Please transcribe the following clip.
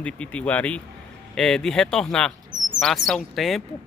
De Pitiguari, de retornar. Passa um tempo.